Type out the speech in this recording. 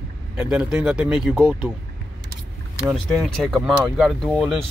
And then the thing that they make you go through. You understand? Take them out. You got to do all this.